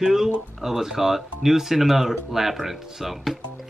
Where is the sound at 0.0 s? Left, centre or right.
Centre.